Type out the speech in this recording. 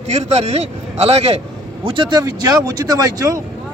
తీరుతారని, అలాగే ఉచిత విద్య, ఉచిత వైద్యం.